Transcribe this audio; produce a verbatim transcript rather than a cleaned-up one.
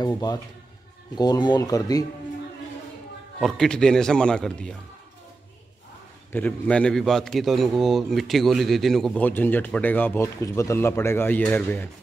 वो बात गोलमोल कर दी और किट देने से मना कर दिया। फिर मैंने भी बात की तो उनको मिट्टी गोली दे दी, उनको बहुत झंझट पड़ेगा, बहुत कुछ बदलना पड़ेगा, ये है वे है।